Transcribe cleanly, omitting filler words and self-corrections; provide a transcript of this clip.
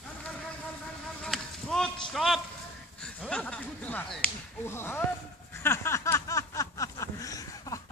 Ran, ran, ran, ran, ran, ran, ran. Gut, stopp! Habt ihr gut gemacht. Oha.